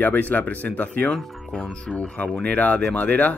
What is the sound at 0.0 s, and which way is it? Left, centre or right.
Speech, left.